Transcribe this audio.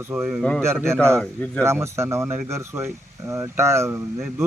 सोय, हो, सगळी विद्यार्थ्यांना, विद्यार्थ्यांना. ग्रामस्थांना होणारी गैरसोय म्हणजे दूर.